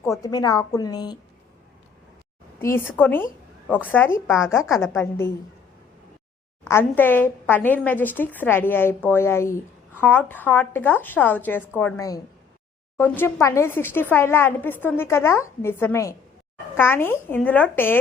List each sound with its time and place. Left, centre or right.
0.0 s a woman's voice: centre
2.6 s a woman's voice: centre
6.7 s a woman's voice: centre